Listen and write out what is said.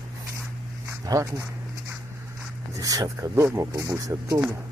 Гарно. Дівчатка дома, бабуся дома.